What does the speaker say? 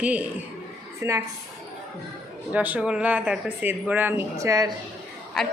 কি স্ন্যাক্স, রসগোল্লা, তারপর সেতবড়া, মিক্সচার আর।